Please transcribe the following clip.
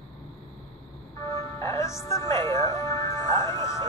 As the mayor, I